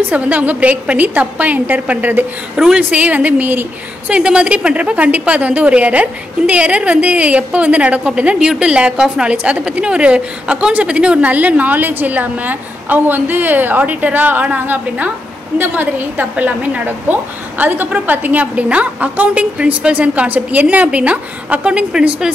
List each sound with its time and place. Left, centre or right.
0.1 s a woman's voice: right
2.5 s a woman's voice: centre